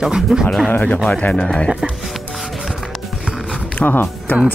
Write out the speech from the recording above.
係啦，就翻去聽啦，係。哈哈，更。